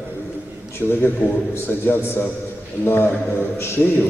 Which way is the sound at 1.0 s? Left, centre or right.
Left.